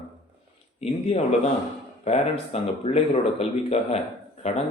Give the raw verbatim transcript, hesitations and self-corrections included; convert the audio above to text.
இந்தியாவில் தான் பேரண்ட்ஸ் தங்கள் பிள்ளைகளோட கல்விக்காக கடன்.